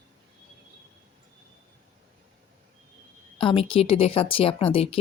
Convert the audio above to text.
আমি কেটে দেখাচ্ছি আপনাদেরকে।